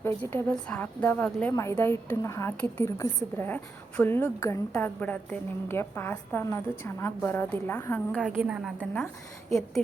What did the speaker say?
Vegetables ಹಾಕಿದವಾಗಲೇ ಮೈದಾ ಹಿಟ್ಟನ್ನು ಹಾಕಿ ತಿರುಗಿಸಿದ್ರೆ full ಗಂಟಾಗಿಬಿಡತ್ತೆ, ನಿಮಗೆ pasta ಅನ್ನೋದು ಚೆನ್ನಾಗಿ ಬರೋದಿಲ್ಲ. ಹಾಗಾಗಿ ನಾನು ಅದನ್ನು ಎತ್ತಿ.